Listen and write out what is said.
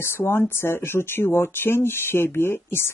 Słońce rzuciło cień siebie i.